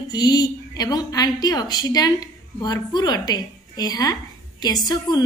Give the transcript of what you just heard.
ଇ ଏବଂ ଆଣ୍ଟିଅକ୍ସିଡାଣ୍ଟ ଭରପୁର ଅଟେ। ଏହା କେଶକୁ।